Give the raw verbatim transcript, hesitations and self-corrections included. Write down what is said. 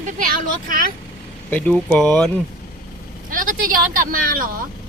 ไปไปเอารถคะ ไปดูก่อน แล้วเราก็จะย้อนกลับมาเหรอ